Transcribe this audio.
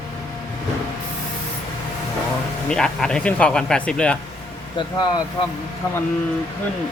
อ๋อมีอัดให้ขึ้นขอบก่อน80เลยเหรอ แต่ถ้ามันขึ้น